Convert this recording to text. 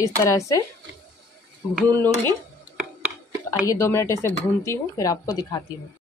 इस तरह से भून लूँगी। तो आइए 2 मिनट इसे भूनती हूँ, फिर आपको दिखाती हूँ।